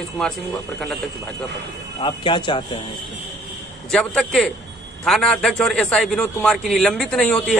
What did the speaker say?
कुमार सिंह हुआ, प्रखंड अध्यक्ष भाजपा फतुहा। आप क्या चाहते हैं इसमें? जब तक के थाना अध्यक्ष और एसआई विनोद कुमार की निलंबित नहीं होती।